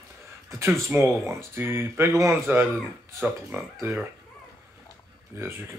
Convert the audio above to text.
The two smaller ones. The bigger ones I didn't supplement there. As you can